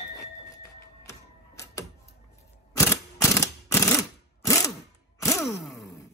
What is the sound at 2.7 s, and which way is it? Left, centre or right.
Mechanisms, centre.